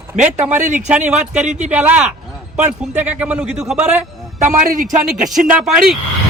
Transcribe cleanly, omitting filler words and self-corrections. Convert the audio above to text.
મેં તમારી રિક્ષાની વાત કરી હતી પેલા, પણ ફૂમતે કાકે મને કીધું ખબર હે, તમારી રિક્ષાની ઘસી ના પાડી.